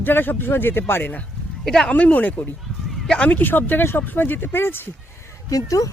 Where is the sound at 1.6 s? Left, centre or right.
Centre.